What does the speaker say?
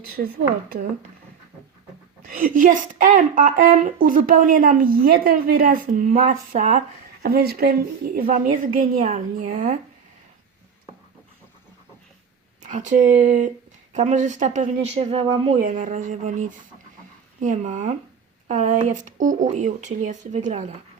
3 zł. Jest M, a M uzupełnia nam jeden wyraz masa, a więc powiem wam, jest genialnie. Znaczy, kamerzysta pewnie się załamuje na razie, bo nic nie ma, ale jest U, U, I, U, czyli jest wygrana.